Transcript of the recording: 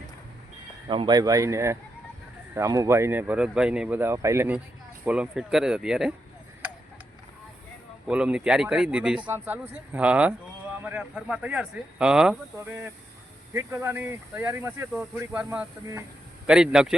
રામભાઈ ભાઈ ને રામુભાઈ ને ભરતભાઈ ને બધા ફાઇલની કોલમ ફિટ કરે છે. અત્યારે કોલમની તૈયારી કરી જ દીધી. કામ ચાલુ છે. હા. તો અમારે ફરમાં તૈયાર છે. હા. તો હવે ફિટ કરવાની તૈયારીમાં છે, તો થોડીક વારમાં તમે કરી જ નાખશો.